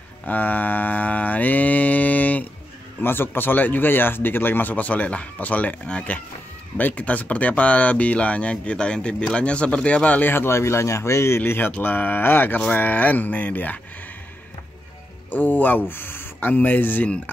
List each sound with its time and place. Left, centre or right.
0.3 s mantra: left
3.0 s speech: left
10.3 s speech: left
12.5 s speech: left
15.3 s speech: left